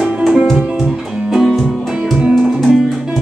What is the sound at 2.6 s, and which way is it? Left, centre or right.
Music, centre.